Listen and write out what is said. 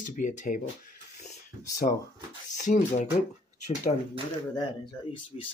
To be a table. So, seems like, oh, tripped on whatever that is. That used to be.